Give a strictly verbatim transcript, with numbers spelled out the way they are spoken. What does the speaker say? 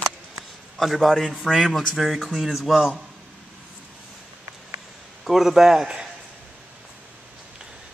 Underbody and frame looks very clean as well. Go to the back.